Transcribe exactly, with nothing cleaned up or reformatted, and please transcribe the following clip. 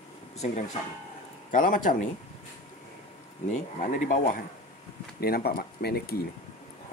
Pusing crankshaft ni. Kalau macam ni, ni makna di bawah ni. Ni nampak magnet key ni.